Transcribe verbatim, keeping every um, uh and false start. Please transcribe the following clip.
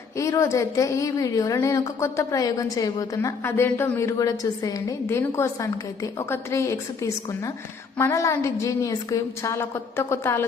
ఈ రోజైతే ఈ వీడియోలో నేను ఒక కొత్త ప్రయోగం చేయబోతున్నా. అదేంటో మీరు కూడా చూసేయండి. దీనికోసానికైతే ఒక త్రీ ఎగ్స్ తీసుకున్నా. మనలాంటి జీనియస్కి చాలా కొత్త కొత్త ఆలోచన.